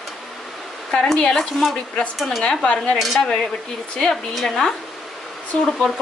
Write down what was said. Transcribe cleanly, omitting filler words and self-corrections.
கரண்டியால் சும்மா அப்படி ப்ரெஸ் பண்ணுங்க. பாருங்க, ரெண்டாக வெட்டிடுச்சு. அப்படி இல்லைன்னா சூடு பொறுக்க.